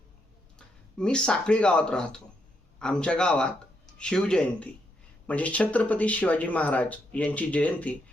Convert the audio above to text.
मी साखळी गावात राहतो. आमच्या गावात शिवजयंती म्हणजे छत्रपती शिवाजी महाराज यांची जयंती.